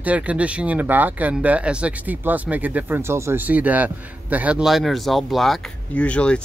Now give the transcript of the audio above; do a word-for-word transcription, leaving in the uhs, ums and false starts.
Air conditioning in the back, and uh, S X T Plus make a difference also. You see the, the headliner is all black. Usually it's